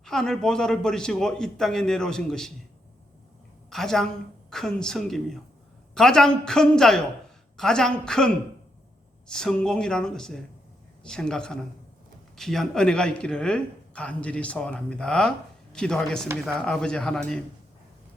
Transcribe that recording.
하늘 보좌를 버리시고 이 땅에 내려오신 것이 가장 큰 섬김이요, 가장 큰 자요, 가장 큰 성공이라는 것을 생각하는 귀한 은혜가 있기를 간절히 소원합니다. 기도하겠습니다. 아버지 하나님.